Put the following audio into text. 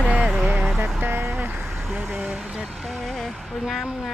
โอ้ย งามง